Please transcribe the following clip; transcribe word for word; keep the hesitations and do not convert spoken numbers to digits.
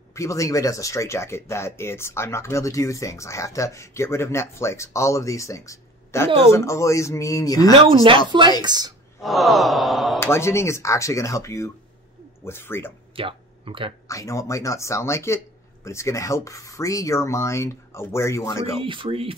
People think of it as a straitjacket, that it's, I'm not gonna be able to do things. I have to get rid of Netflix, all of these things. That No. doesn't always mean you have No to stop life. Netflix? Budgeting is actually gonna help you with freedom. Yeah, okay. I know it might not sound like it, but it's gonna help free your mind of where you wanna go. Free, free,